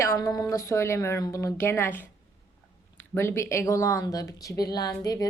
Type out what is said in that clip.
Anlamında söylemiyorum bunu, genel. Böyle bir egolandığı, bir kibirlendiği bir